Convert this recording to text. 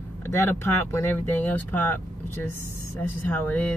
That'll pop when everything else pop. That's just how it is.